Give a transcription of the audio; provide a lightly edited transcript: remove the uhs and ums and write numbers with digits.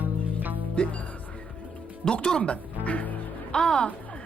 Doktorum ben. Aa.